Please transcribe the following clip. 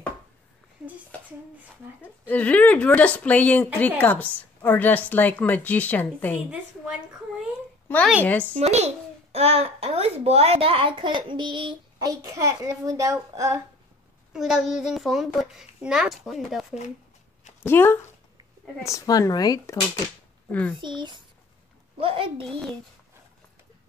Just doing this one. We're just playing three cups or just like magician thing. See this one coin? Mommy. Yes. Mommy, I was bored that I can't live without using phone, but now it's fun without phone. Yeah. Okay. It's fun, right? Okay. See, what are these?